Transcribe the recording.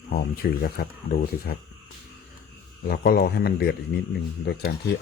หอมฉุยแล้วครับ ดูสิครับ เราก็รอให้มันเดือดอีกนิดนึง โดยการที่